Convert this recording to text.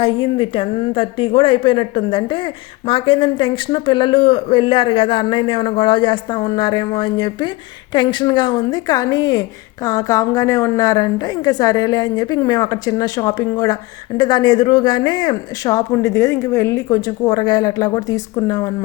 అయ్యింది, 10:30 కూడా అయిపోయినట్టుంది. అంటే మాకేంటంటే టెన్షన్, పిల్లలు వెళ్ళారు కదా, అన్నయ్యని ఏమైనా గొడవ చేస్తూ ఉన్నారేమో అని చెప్పి టెన్షన్గా ఉంది. కానీ కామ్గానే ఉన్నారంట. ఇంకా సరేలే అని చెప్పి ఇంక మేము అక్కడ చిన్న షాపింగ్ కూడా, అంటే దాని ఎదురుగానే షాప్ ఉండిద్ది కదా, ఇంక వెళ్ళి కొంచెం కూరగాయలు అట్లా కూడా తీసుకున్నాం అనమాట.